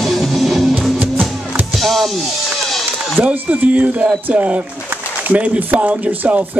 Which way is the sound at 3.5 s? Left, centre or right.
Right.